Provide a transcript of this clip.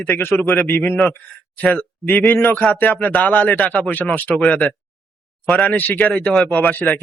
থেকে শুরু করে বিভিন্ন বিভিন্ন খাতে আপনি দালালে টাকা পয়সা নষ্ট করে দেয়, হয়রানির শিকার হইতে হয় প্রবাসীরা।